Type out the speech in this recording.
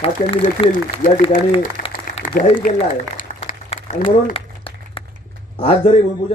हा त्यांनी देखील या ठिकाणी जाहीर केलेला आहे. आणि म्हणून आज जरी भूमिपूजन.